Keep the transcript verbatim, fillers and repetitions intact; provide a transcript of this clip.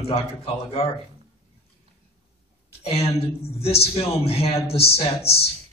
Doctor Caligari. And this film had the sets.